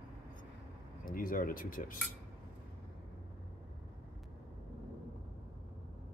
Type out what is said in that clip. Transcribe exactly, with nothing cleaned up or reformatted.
And these are the two tips.